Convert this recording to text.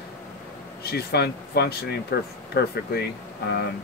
She's functioning perfectly.